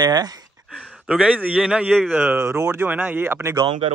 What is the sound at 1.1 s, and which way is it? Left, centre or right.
A man's voice, centre.